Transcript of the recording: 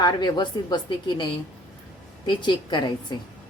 तार व्यवस्थित बसते की नाही ते चेक करायचे.